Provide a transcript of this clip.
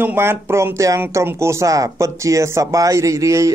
ខ្ញុំបាទព្រមទាំងក្រុមគ្រួសារពិតជាសប្បាយរីករាយ។